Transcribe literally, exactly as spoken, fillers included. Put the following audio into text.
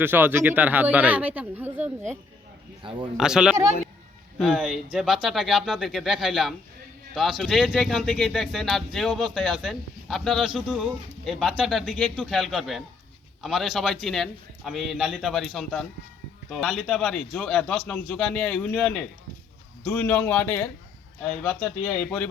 সহযোগিতার হাত বাড়াই। আসলে এই যে বাচ্চাটাকে আপনাদেরকে দেখাইলাম, তো আসলে যে যেখান থেকেই দেখছেন আর যে অবস্থায় আছেন, আপনারা শুধু এই বাচ্চাটার দিকে একটু খেয়াল করবেন। আমারে সবাই চিনেন, আমি নালিতাবাড়ি সন্তান। তো নালিতাবাড়ি দশ নং যোগানিয়া ইউনিয়নের দুই নং ওয়ার্ডের এই বাচ্চাটি এই পরিবার।